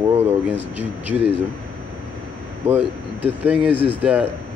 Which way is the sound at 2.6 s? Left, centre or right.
Right.